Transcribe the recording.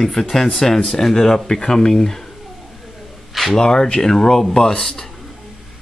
For 10 cents ended up becoming large and robust.